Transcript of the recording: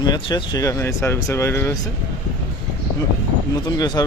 মেয়াদ শেষ, সেখানে এই সার্ভিসের বাইরে রয়েছে। নতুন করে।